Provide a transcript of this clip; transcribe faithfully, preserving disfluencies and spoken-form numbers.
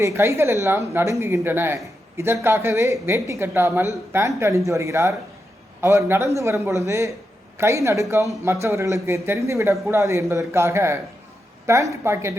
கைகள் எல்லாம் நடுங்குகின்றன. இதற்காகவே வேட்டி கட்டாமல் பேண்ட் அணிந்து வருகிறார். அவர் நடந்து வரும் பொழுது கை நடுக்கம் மற்றவர்களுக்கு தெரிந்துவிடக்கூடாது என்பதற்காக பேண்ட் பாக்கெட்.